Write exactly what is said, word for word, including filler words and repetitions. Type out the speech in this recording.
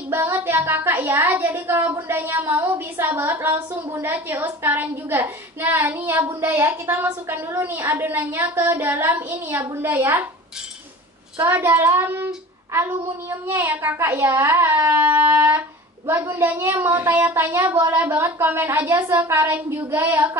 Banget ya kakak ya. Jadi kalau bundanya mau bisa banget langsung bunda C O sekarang juga. Nah ini ya bunda ya, kita masukkan dulu nih adonannya ke dalam ini ya bunda ya, ke dalam aluminiumnya ya kakak ya. Buat bundanya yang mau tanya-tanya boleh banget komen aja sekarang juga ya.